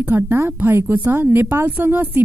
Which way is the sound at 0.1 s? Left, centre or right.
Right.